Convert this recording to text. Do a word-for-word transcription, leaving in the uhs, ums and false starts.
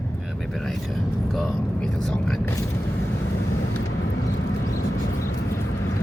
เออไม่เป็นไรค่ะก็มีทั้งสองอัน